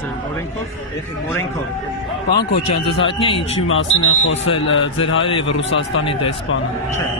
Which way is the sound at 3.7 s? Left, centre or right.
Left.